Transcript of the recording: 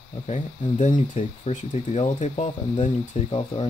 Okay, and then you take, first you take the yellow tape off, and then you take off the